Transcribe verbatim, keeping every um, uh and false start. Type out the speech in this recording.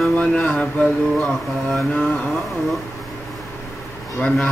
ونحفظ أخانا.